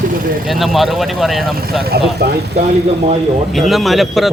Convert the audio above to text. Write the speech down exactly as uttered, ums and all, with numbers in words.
എന്ന് മറുപടി പറയണം സർക്കാർ. താൽക്കാലികമായി. ഇന്ന് മലപ്പുറത്ത്.